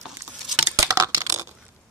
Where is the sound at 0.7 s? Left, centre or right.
Right.